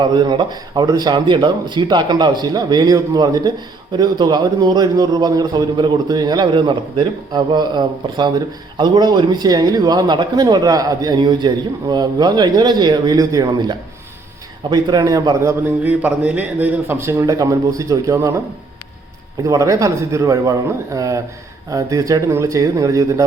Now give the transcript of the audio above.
പാർവതി നട അവിടെ ഒരു ശാന്തി ഉണ്ടാകും. ചീട്ടാക്കേണ്ട ആവശ്യമില്ല. വേലിയോത്തെന്ന് പറഞ്ഞിട്ട് ഒരു തുക, ഒരു 100-200 രൂപ നിങ്ങളുടെ സൗകര്യം പോലെ കൊടുത്തു കഴിഞ്ഞാൽ അവർ നടത്തി തരും. അപ്പോൾ പ്രസാദം തരും. അതുകൂടെ ഒരുമിച്ച് ചെയ്യാമെങ്കിൽ വിവാഹം നടക്കുന്നതിന് വളരെ അനുയോജ്യമായിരിക്കും. വിവാഹം കഴിഞ്ഞവരെ വേലിയോത്ത് ചെയ്യണമെന്നില്ല. അപ്പോൾ ഇത്രയാണ് ഞാൻ പറഞ്ഞത്. അപ്പോൾ നിങ്ങൾക്ക് ഈ പറഞ്ഞതിൽ എന്തെങ്കിലും സംശയങ്ങളുണ്ടെങ്കിൽ കമൻറ്റ് ബോക്സിൽ ചോദിക്കാവുന്നതാണ്. ഇത് വളരെ ഫലസിദ്ധിയൊരു വഴിപാടാണ്. തീർച്ചയായിട്ടും നിങ്ങൾ ചെയ്ത് നിങ്ങളുടെ ജീവിതത്തിന്റെ.